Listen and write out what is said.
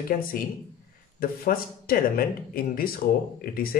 You can see the first element in this row, it is a